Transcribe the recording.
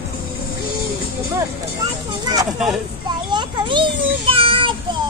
Mačka. Vidi.